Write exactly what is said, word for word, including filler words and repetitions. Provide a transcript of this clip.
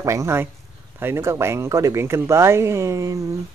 Bạn thôi. Thì nếu các bạn có điều kiện kinh tế.